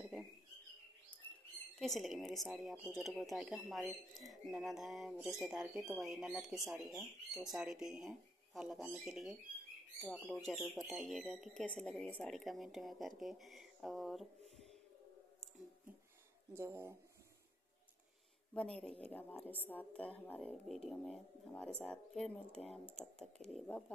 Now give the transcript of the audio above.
कैसी लगी मेरी साड़ी आप लोग ज़रूर बताइएगा। हमारे ननद हैं रिश्तेदार के, तो वही ननद की साड़ी है, तो साड़ी दी है फॉल लगाने के लिए। तो आप लोग ज़रूर बताइएगा कि कैसे लग रही है साड़ी कमेंट में करके। और जो है बने रहिएगा हमारे साथ, हमारे वीडियो में हमारे साथ। फिर मिलते हैं हम, तब तक के लिए बाय बाय।